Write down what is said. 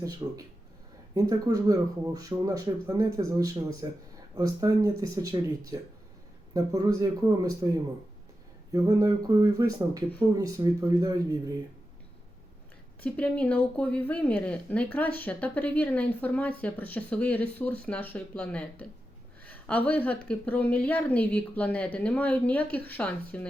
Років. Він також вирахував, що у нашої планети залишилося останнє тисячоліття, на порозі якого ми стоїмо. Його наукові висновки повністю відповідають Біблії. Ці прямі наукові виміри – найкраща та перевірена інформація про часовий ресурс нашої планети. А вигадки про мільярдний вік планети не мають ніяких шансів на